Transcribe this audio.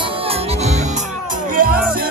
Y así.